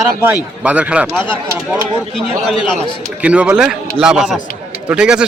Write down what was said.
খারাপ ভাই। বাজার খারাপ। বাজার খারাপ, বড় গরু কিনে পারলে লাভ আছে। কিনবে বলে লাভ আছে। তো ঠিক আছে।